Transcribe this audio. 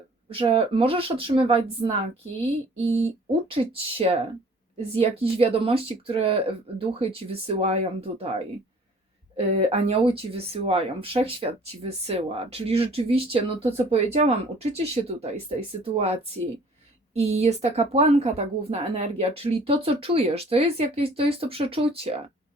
Że możesz otrzymywać znaki i uczyć się z jakichś wiadomości, które duchy ci wysyłają tutaj, anioły ci wysyłają, wszechświat ci wysyła, czyli rzeczywiście, no to co powiedziałam, uczycie się tutaj z tej sytuacji i jest ta kapłanka, ta główna energia, czyli to, co czujesz, to jest to przeczucie.